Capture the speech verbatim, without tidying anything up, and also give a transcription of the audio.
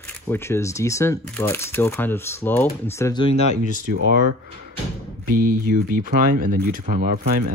Which is decent, but still kind of slow. Instead of doing that, you just do R, B, U, B prime, and then U two prime, R prime.